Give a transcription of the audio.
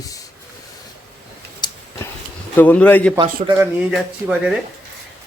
তো বন্ধুরা, এই যে 500 টাকা নিয়ে যাচ্ছি বাজারে।